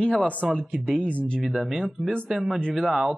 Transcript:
Em relação à liquidez e endividamento, mesmo tendo uma dívida alta,